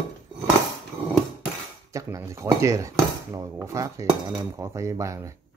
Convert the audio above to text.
Chắc nặng thì khỏi chê rồi, nồi của Pháp thì anh em khỏi phải bàn rồi.